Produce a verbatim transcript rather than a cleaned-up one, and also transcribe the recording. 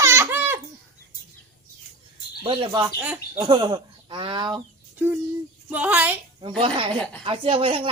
เบิดเลยบ่เออเอา ชุน บ่ให้ มันบ่ให้เอาเชือกไว้ทาง